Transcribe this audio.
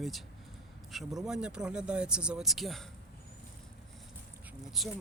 Навіть шабрування проглядається заводське. Що на цьому.